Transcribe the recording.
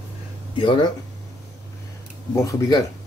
Y ahora vamos a aplicar.